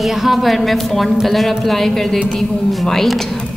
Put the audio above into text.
यहाँ पर मैं font colour apply कर देती हूँ वाइट।